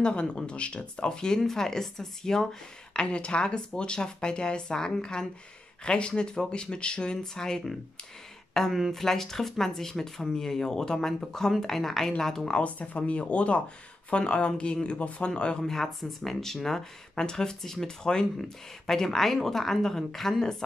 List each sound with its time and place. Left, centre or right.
0.0 s speech: left
8.7 s speech: centre
12.5 s speech: left; by 20.5 s centre